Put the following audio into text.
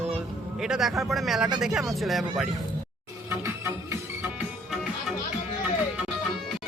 এটা দেখার পরে মেলাটা দেখে আমরা চলে যাবো বাড়ি।